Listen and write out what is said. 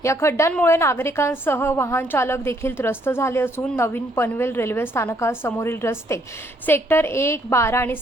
या खड्ड्यांमुळे नागरिकांसह वाहन चालक देखील त्रस्त झाले असून नवीन पनवेल रेल्वे स्थानकासमोरील रस्ते, सेक्टर 1, 12 आणि